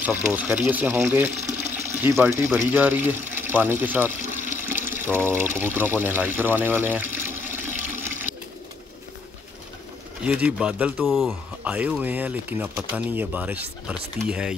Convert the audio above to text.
सब दोस्त खैरियत से होंगे। जी बाल्टी भरी जा रही है पानी के साथ, तो कबूतरों को नहलाई करवाने वाले हैं। ये जी बादल तो आए हुए हैं, लेकिन अब पता नहीं ये बारिश बरसती है।